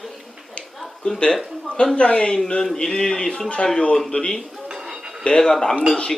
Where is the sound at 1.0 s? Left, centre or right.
Left.